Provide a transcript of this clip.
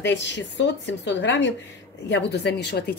Десь 600-700 грамів я буду замішувати.